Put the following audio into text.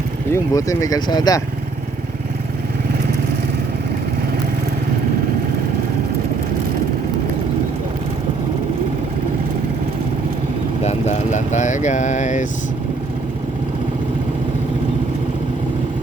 Yung buti may kalsada. Dahan-dahan lang tayo, guys.